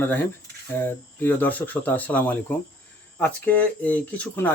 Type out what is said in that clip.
রাহিম। প্রিয় দর্শক শ্রোতা, আসসালামু আলাইকুম। আজকে এই কিছুক্ষণ।